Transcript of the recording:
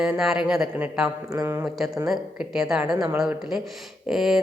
നാരങ്ങ ഇതൊക്കെ കേട്ടോ, മുറ്റത്തുനിന്ന് കിട്ടിയതാണ്. നമ്മളെ വീട്ടിൽ.